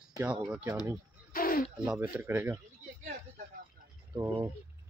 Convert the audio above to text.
क्या होगा क्या नहीं, अल्लाह बेहतर करेगा। तो।